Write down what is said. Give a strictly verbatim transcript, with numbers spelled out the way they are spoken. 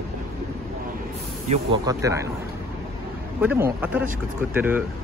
よく分かってないな。これでも新しく作ってる。